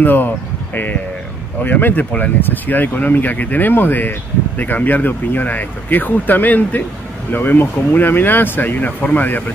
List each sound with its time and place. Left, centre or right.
0.0 s speech: left
1.6 s speech: left